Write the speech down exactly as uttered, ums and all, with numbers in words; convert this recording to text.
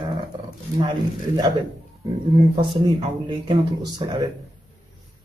مع اللي قبل المنفصلين أو اللي كانت القصة اللي قبل.